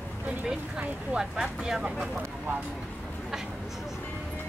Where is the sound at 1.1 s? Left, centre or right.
Centre.